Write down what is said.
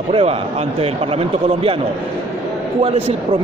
Aprueba ante el Parlamento colombiano. ¿Cuál es el